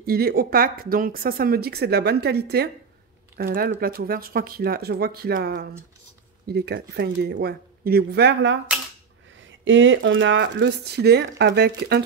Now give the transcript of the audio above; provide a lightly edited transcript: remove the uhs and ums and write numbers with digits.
Il est opaque, donc ça me dit que c'est de la bonne qualité. Là, le plateau vert, je crois qu'il a, je vois qu'il a, il est, enfin, il est, ouais, il est ouvert là. Et on a le stylet avec un